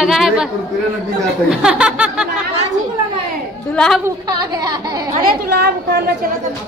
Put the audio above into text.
लगा है बस। दूल्हा भूखा गया है। अरे दूल्हा भूखा ना चला।